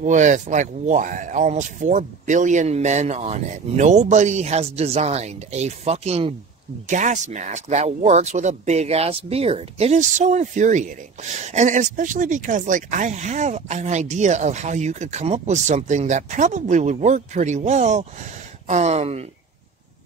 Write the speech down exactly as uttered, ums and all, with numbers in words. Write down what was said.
With like what, almost four billion men on it. Nobody has designed a fucking gas mask that works with a big ass beard. It is so infuriating. And especially because like I have an idea of how you could come up with something that probably would work pretty well. Um,